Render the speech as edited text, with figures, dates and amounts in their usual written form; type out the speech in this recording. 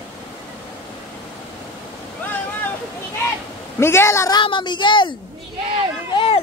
Miguel, la rama, Miguel. Miguel. Miguel.